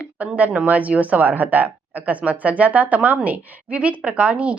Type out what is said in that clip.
15 નમાઝીઓ સવાર હતા. અકસ્માત સર્જાતા તમામને વિવિધ પ્રકારની